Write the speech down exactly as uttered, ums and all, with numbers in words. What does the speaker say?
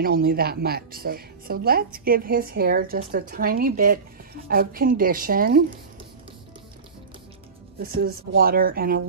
Only that much. So, so let's give his hair just a tiny bit of condition. This is water and a